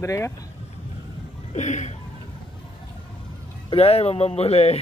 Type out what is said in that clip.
उतरेगा। जय बम बम बोले।